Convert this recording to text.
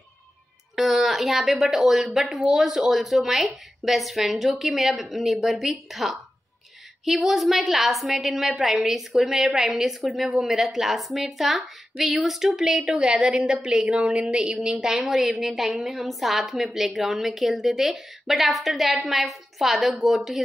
यहाँ पे but was also my best friend, जो कि मेरा नेबर भी था। He was my classmate in my primary school. मेरे प्राइमरी स्कूल में वो मेरा क्लासमेट था। We used to play together in the playground in the evening time, और इवनिंग टाइम में हम साथ में प्ले ग्राउंड में खेलते थे। But after that my father got his